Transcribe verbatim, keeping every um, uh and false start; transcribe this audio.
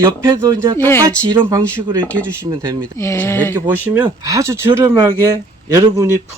옆에도 이제 똑같이 이런 방식으로 이렇게 해주시면 됩니다. 예. 자, 이렇게 보시면 아주 저렴하게 여러분이.